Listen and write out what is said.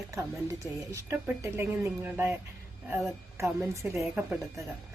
Comment ചെയ്യുക. ഇഷ്ടപ്പെട്ടില്ലെങ്കിൽ നിങ്ങളുടെ കമൻസ് രേഖപ്പെടുത്തുക.